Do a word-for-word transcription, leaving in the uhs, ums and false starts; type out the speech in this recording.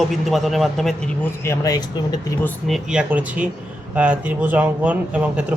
বিন্দু পাতনের মাধ্যমে ত্রিভুজ, আমরা এক্সপেরিমেন্টে ত্রিভুজ নিয়ে ইয়া করেছি, ত্রিভুজ অঙ্কন এবং ক্ষেত্র।